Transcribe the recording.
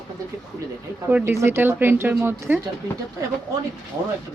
আপনাদেরকে খুলে দেখাই, পুরো digital printer মধ্যে। ডিজিটাল প্রিন্টার তো, এবং অনেক বড় একটা।